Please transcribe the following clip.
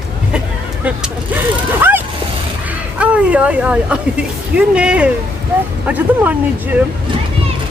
Ay! Ay ay ay ay. Güneş. Acıdı mı anneciğim?